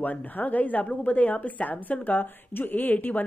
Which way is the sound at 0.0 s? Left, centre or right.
Left.